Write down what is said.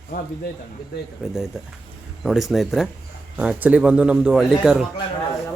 ಹಾಂ, ಬಿದ್ದೈತೆ. ಬಿದ್ದೈತೆ. ನೋಡಿ ಸ್ನೇಹಿತರೆ, ಆ್ಯಕ್ಚುಲಿ ಬಂದು ನಮ್ಮದು ಹಳ್ಳಿಕಾರ್.